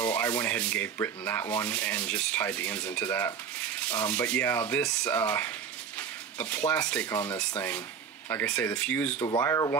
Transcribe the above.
I went ahead and gave Britton that one and just tied the ends into that. But yeah, this, the plastic on this thing, like I say, the fuse, the wire